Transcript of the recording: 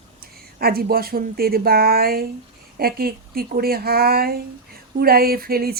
আজি বসন্তের বায় এক একটি করে হায় উড়ায়ে ফেলিছে।